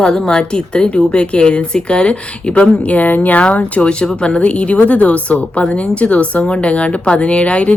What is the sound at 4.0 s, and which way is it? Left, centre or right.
Speech, centre.